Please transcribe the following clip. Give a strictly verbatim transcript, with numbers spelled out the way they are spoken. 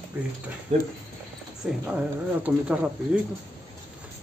Viste. Sí. Sí, la, la tomita rapidito.